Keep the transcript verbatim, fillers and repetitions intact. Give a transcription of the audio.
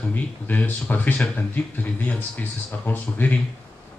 The superficial and deep perineal spaces are also very.